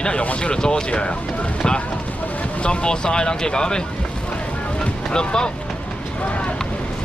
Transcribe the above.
那用我烧就做好食啊！来，全部三个人加共我买，两包。